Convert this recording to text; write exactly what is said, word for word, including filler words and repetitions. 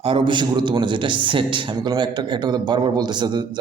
আরও বেশি গুরুত্বপূর্ণ যেটা সেট। আমি বললাম একটা একটা কথা বারবার বলতেছি।